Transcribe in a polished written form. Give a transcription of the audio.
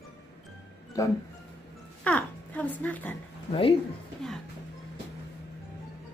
Done. Oh, that was nothing. Right? Yeah.